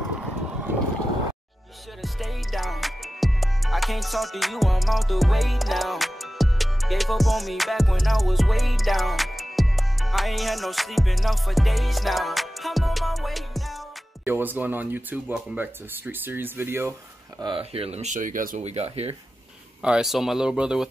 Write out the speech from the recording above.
You should've stayed down. I can't talk to you, I'm out the way now. Gave up on me back when I was way down. I ain't had no sleeping up for days now. I'm on my way now. Yo, what's going on YouTube? Welcome back to the Street Series video. Here, let me show you guys what we got here. Alright, so my little brother with